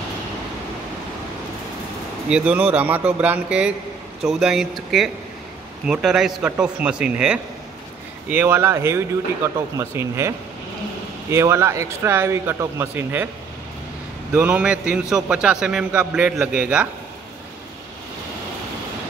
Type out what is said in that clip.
ये दोनों रामाटो ब्रांड के 14 इंच के motorise cut off machine है। ये वाला heavy duty cut off machine है, ये वाला extra heavy cut off machine है। दोनों में 350 mm का ब्लेड लगेगा।